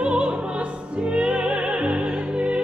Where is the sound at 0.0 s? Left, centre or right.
Right.